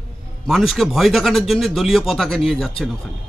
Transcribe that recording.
মানুষকে ভয় দেখানোর জন্য দলীয় পতাকা নিয়ে যাচ্ছেন ওখানে।